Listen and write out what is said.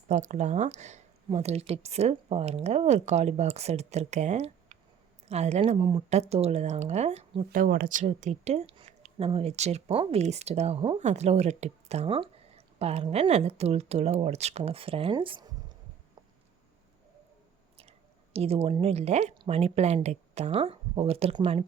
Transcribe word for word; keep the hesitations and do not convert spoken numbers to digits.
பார்க்கலாம். முதல் டிப்ஸு பாருங்கள், ஒரு காலி பாக்ஸ் எடுத்திருக்கேன். அதில் நம்ம முட்டை தோல் தாங்க, முட்டை உடச்சி ஊற்றிட்டு நம்ம வச்சுருப்போம், வேஸ்ட்டு தான் ஆகும். அதில் ஒரு டிப் தான் பாருங்கள். நல்லா தூள் தூளாக உடச்சிக்கோங்க ஃப்ரெண்ட்ஸ். இது ஒன்றும் இல்லை, மணி பிளான்ட்டுக்கு தான். ஒவ்வொருத்தருக்கு மணி.